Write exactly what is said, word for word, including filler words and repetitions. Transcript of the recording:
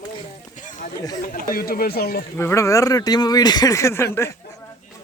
YouTubers ആണല്ലോ. ഇവിടെ വേറൊരു ടീം വീഡിയോ എടുക്കുന്നുണ്ട്.